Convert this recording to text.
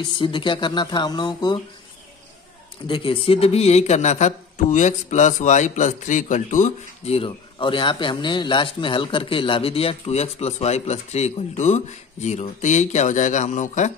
सिद्ध क्या करना था हम लोगों को, देखिए सिद्ध भी यही करना था, 2x plus y plus 3 equal to 0। और यहाँ पे हमने लास्ट में हल करके ला भी दिया 2x plus y plus 3 equal to 0। तो यही क्या हो जाएगा हम लोगों का।